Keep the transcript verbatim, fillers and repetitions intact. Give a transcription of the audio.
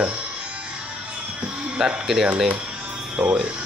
Tắt cái đèn đi, tối.